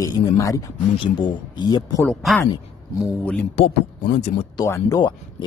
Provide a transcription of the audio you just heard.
Imwe mari munzvimbo yePolokwane muLimpopo munonzi muThohoyandou.